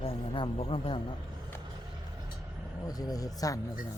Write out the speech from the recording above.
แรงน้ำบกน้ำพี่น้องเนาะ โอ้ สิได้เฮ็ดซ่านเนาะพี่น้อง